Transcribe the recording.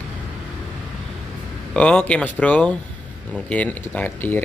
Oke Mas Bro, mungkin itu tadi.